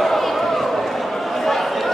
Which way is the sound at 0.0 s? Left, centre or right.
Centre.